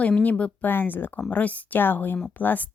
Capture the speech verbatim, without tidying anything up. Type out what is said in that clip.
Ніби пензликом розтягуємо пластилін.